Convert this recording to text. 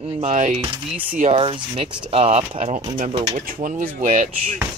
My VCRs mixed up. I don't remember which one was which.